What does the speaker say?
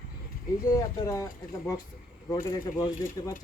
এই যে আপনারা একটা বক্স, রডের একটা বক্স দেখতে পাচ্ছেন।